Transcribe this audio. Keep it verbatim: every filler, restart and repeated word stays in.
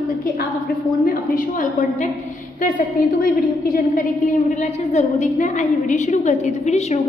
करके आप अपने फ़ोन में अपने show all contact कर सकते हैं। तो वही वीडियो की जानकारी के लिए वीडियो लास्ट ज़रूर देखना है। आइए वीडियो शुरू करते हैं। तो वीडियो शुरू।